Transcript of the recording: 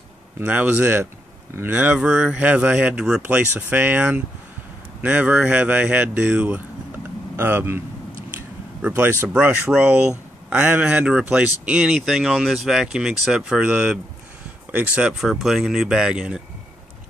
And that was it. Never have I had to replace a fan. Never have I had to replace a brush roll. I haven't had to replace anything on this vacuum except for putting a new bag in it.